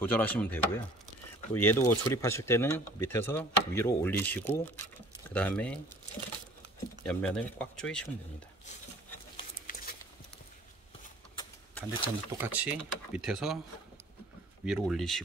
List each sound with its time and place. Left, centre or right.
0.0 s speech: centre
7.1 s speech: centre
9.4 s a sound: left
11.3 s a sound: centre
12.4 s speech: centre
14.6 s speech: centre